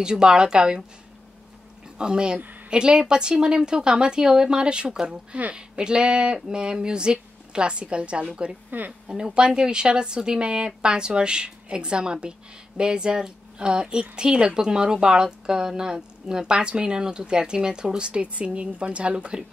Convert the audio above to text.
બીજું બાળક આવ્યું અમે, એટલે પછી મને એમ થયું કે આમાંથી હવે મારે શું કરવું? એટલે મેં મ્યુઝિક ક્લાસિકલ ચાલુ કર્યું અને ઉપાંત્ય વિશારદ સુધી મેં 5 વર્ષ એક્ઝામ આપી. 2001થી લગભગ મારું બાળક 5 મહિનાનું હતું ત્યારથી મેં થોડું સ્ટેજ સિંગિંગ પણ ચાલુ કર્યું.